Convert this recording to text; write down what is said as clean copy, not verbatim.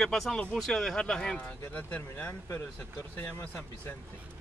Que pasan los buses a dejar la gente. Ah, que es la terminal, pero el sector se llama San Vicente.